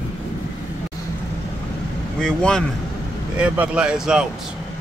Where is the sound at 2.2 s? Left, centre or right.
Centre.